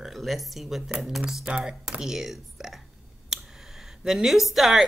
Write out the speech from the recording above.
Let's see what that new start is. The new start